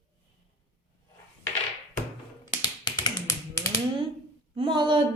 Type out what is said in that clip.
Молодець.